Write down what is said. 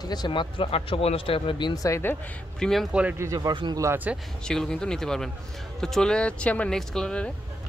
ঠিক আছে, মাত্র 850 টাকা আপনার বিন সাইডের প্রিমিয়াম কোয়ালিটির যে ভার্সনগুলো আছে সেগুলো কিন্তু নিতে পারবেন। তো চলে যাচ্ছি আমরা নেক্সট কালারে।